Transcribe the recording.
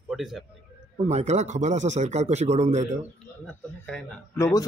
What is happening. पूण मायकलाक खबर आसा सरकार कशें घडोवंक जाय तो? ना, तशें कांय ना. लोबो.